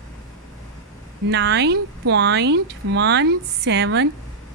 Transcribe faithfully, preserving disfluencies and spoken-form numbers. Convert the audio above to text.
nine point one seven.